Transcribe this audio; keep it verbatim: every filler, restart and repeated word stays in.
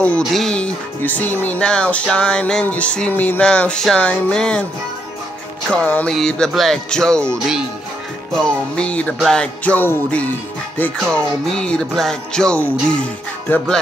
You see me now shining, you see me now shining. Call me the Black Jody. Call me the Black Jody. They call me the Black Jody. The Black.